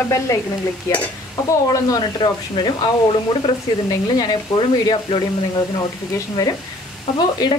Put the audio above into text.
ബെല്ലൈക്കണും ക്ലിക്ക് ചെയ്യുക. അപ്പോൾ ഓൾ എന്ന് പറഞ്ഞിട്ടൊരു ഓപ്ഷൻ വരും. ആ ഓളും കൂടി പ്രസ് ചെയ്തിട്ടുണ്ടെങ്കിൽ ഞാൻ എപ്പോഴും വീഡിയോ അപ്ലോഡ് ചെയ്യുമ്പോൾ നിങ്ങൾക്ക് നോട്ടിഫിക്കേഷൻ വരും. അപ്പോൾ.